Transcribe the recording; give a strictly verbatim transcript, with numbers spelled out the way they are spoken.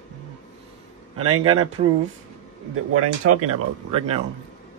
And I'm gonna prove that what I'm talking about right now.